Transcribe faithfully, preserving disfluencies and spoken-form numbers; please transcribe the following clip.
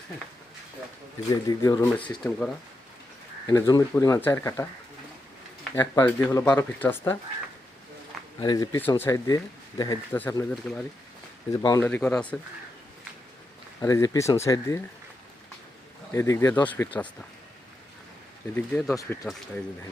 এই যে এদিক দিয়ে রুমের সিস্টেম করা। এখানে জমির পরিমাণ চার কাঠা, এক পাশ দিয়ে হলো বারো ফিট রাস্তা। আর এই যে পিছন সাইড দিয়ে দেখাই দিতেছে আপনাদেরকে বাড়ি, এই যে বাউন্ডারি করা আছে। আর এই যে পিছন সাইড দিয়ে এদিক দিয়ে দশ ফিট রাস্তা, এদিক দিয়ে দশ ফিট রাস্তা। এই যে দেখেন।